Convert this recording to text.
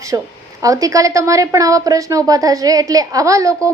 આપશો. આવતીકાલે તમારે પણ આવા પ્રશ્નો ઊભા થશે, એટલે આવા લોકો.